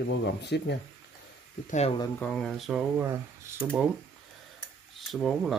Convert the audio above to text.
Bao gồm ship nha. Tiếp theo lên con số 4. Số 4 là.